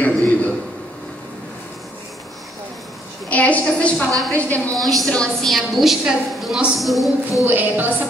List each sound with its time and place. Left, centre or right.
0.0 s a sound: centre
3.3 s a woman's voice: centre
4.8 s a woman's voice: centre
5.1 s a woman's voice: centre
5.8 s a woman's voice: centre
7.4 s a woman's voice: right